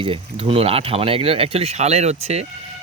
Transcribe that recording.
যে ধুনোর আঠা, মানে অ্যাকচুয়ালি শালের হচ্ছে।